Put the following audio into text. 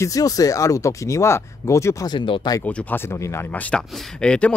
必要性ある時には50%対50%になりました。でも